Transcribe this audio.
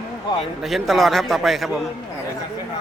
ได้เห็นตลอดครับต่อไปครับผมครับผม